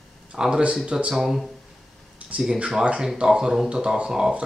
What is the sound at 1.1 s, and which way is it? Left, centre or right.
Speech, centre.